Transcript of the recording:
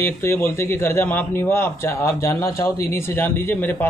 एक तो ये बोलते कि कर्जा माफ़ नहीं हुआ, आप जानना चाहो तो इन्हीं से जान लीजिए, मेरे पास।